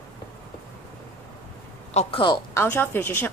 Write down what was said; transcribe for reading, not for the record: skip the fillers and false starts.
Occur. Ultrafiltration.